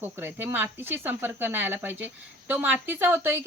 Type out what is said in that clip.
कोकरे आहेत, हे मातीशी संपर्क नाही आला पाहिजे. तो मातीचा होतोय.